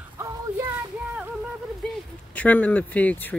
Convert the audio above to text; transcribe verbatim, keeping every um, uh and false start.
Oh yeah, yeah. Remember the big. Trimming the fig tree.